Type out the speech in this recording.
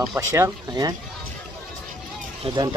Pasyal, ayan. Nadaan.